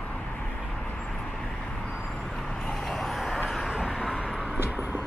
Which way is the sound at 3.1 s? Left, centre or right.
Centre.